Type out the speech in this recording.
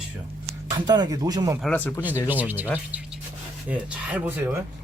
간단하게 로션만 발랐을 뿐인데 이런 겁니다. 예, 잘 보세요.